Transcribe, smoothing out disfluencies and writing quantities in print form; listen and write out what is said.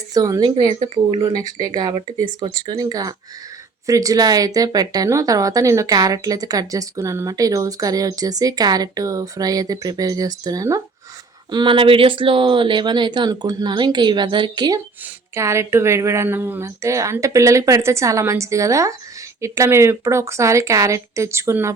ఉంది. ఇంక నేనైతే పూలు నెక్స్ట్ డే కాబట్టి తీసుకొచ్చుకొని ఇంకా ఫ్రిడ్జ్లో అయితే పెట్టాను. తర్వాత నేను క్యారెట్లు అయితే కట్ చేసుకున్నాను అనమాట. ఈరోజు కర్రీ వచ్చేసి క్యారెట్ ఫ్రై అయితే ప్రిపేర్ చేస్తున్నాను. మన వీడియోస్లో లేవని అయితే అనుకుంటున్నాను. ఇంకా ఈ వెదర్కి క్యారెట్ వేడివేడి అన్నం అయితే అంటే పిల్లలకి పెడితే చాలా మంచిది కదా. ఇట్లా మేము ఎప్పుడో ఒకసారి క్యారెట్ తెచ్చుకున్న.